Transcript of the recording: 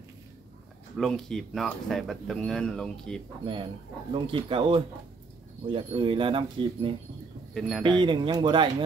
ລົງຄລິບເນາະ ໃຊ້ບັດເຕີມເງິນລົງຄລິບ. ແມ່ນ ລົງຄລິບກະ ໂອ້ຍ ບໍ່ຢາກເອີ່ຍແລ້ວນຳຄລິບນີ້. ເປັນແນວໃດ? ປີໜຶ່ງຍັງບໍ່ໄດ້ເງິ